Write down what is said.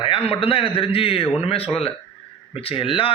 Rayon மட்டும்தான் எனக்கு தெரிஞ்சு ஒன்றுமே சொல்லலை. மிச்சம் எல்லா.